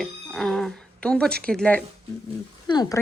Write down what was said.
Тумбочки для, ну,